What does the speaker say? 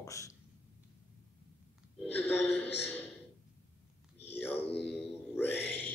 The balance. Young Ray.